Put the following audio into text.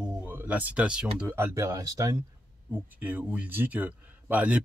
La citation de Albert Einstein où il dit que bah, les